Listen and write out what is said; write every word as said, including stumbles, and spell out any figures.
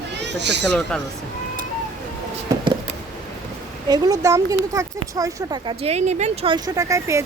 একটা সেলোয়ার কাজ আছে। এগুলোর দাম কিন্তু থাকছে ছয়শো টাকা, যেই নেবেন ছয়শো টাকায় পেয়ে।